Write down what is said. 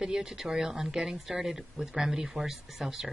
Video tutorial on getting started with Remedyforce Self-Service.